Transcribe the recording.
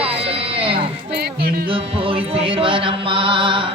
எங்கு போய் சேர்வனம்மா?